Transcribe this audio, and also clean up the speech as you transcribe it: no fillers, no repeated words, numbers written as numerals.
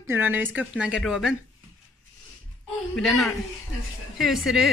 Nu då när vi ska öppna garderoben. Men den har... Hur ser det